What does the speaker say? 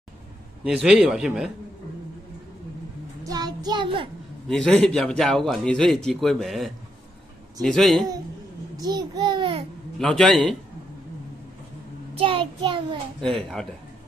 နေဆွေးရင်ဘာဖြစ်မလဲ ကြကြမ နေဆွေးရင်ပြန်မကြဘူးကွာ။နေဆွေးရင်ကြေကွဲမယ်။နေဆွေးရင် ကြည်ကွဲမယ် လောင်ကျွမ်းရင် ကြကြမ အေးဟုတ်တယ်။